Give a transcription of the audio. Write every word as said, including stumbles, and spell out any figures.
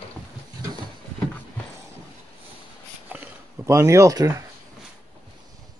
Up on the altar.